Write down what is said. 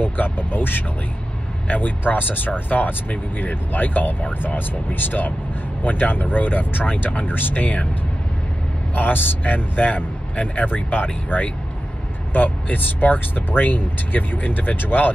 Woke up emotionally and we processed our thoughts. Maybe we didn't like all of our thoughts, but we still went down the road of trying to understand us and them and everybody, right? But it sparks the brain to give you individuality.